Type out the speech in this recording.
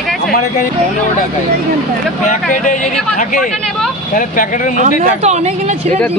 আমার এখানে 15 টাকায় প্যাকেটে যদি থাকে তাহলে প্যাকেটের মধ্যেই থাকবে। তো অনেক ছিলেন।